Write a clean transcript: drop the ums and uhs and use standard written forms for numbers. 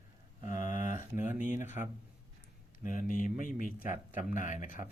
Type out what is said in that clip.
เนื้อนี้นะครับ เนื้อนี้ไม่มีจัดจำหน่ายนะครับ